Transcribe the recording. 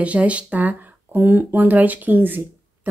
Já está com o Android 15.